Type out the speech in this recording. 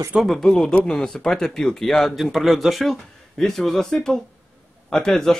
Чтобы было удобно насыпать опилки. Я один пролет зашил, весь его засыпал, опять зашил.